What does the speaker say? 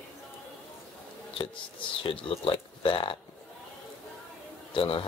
Should look like that. Don't know.